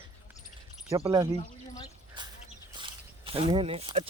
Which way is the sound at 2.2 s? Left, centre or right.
Centre.